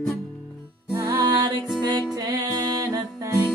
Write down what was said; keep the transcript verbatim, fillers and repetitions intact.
Not expecting a thing.